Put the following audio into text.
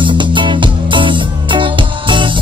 (no speech)